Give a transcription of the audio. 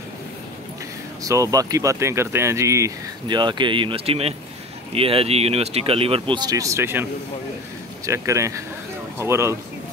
सो बाकी बातें करते हैं जी जाके यूनिवर्सिटी में। ये है जी यूनिवर्सिटी का Liverpool street station, check करें ओवरऑल।